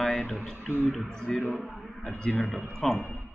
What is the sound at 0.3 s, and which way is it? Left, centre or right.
Speech, centre.